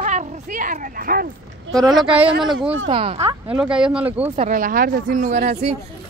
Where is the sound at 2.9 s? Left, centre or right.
Right.